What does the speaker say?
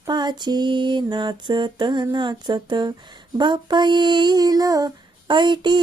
पाची नाचत नाचत बाप्पा येईल. ऐटी.